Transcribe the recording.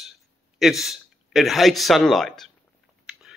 It hates sunlight.